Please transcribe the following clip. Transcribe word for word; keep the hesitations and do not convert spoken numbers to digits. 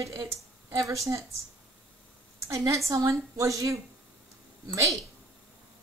It ever since. And that someone was you. Me?